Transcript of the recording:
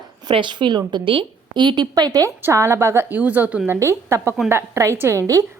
Fresh feel ఉంటుంది. ఈ tip అయితే చాలా బాగా యూజ్ అవుతుందండి, తప్పకుండా ట్రై చేయండి.